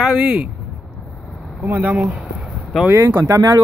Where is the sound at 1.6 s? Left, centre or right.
Right.